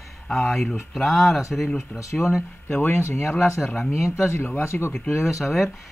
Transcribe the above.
A ilustrar, a hacer ilustraciones. Te voy a enseñar las herramientas y lo básico que tú debes saber.